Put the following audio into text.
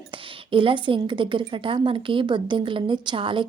ఇలా సింక్ దగ్గర కట మనకి బొద్దింకలన్నీ చాలా.